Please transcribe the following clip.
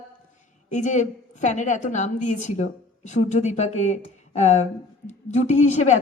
এই যে ফ্যানেরা এত নাম দিয়েছিল সূর্য দীপাকে জুটি হিসেবে।